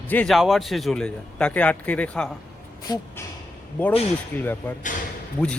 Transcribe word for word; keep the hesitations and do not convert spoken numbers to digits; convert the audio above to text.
যে যাওয়ার সে চলে যায়, তাকে আটকে রাখা খুব বড়ই মুশকিল ব্যাপার, বুঝি।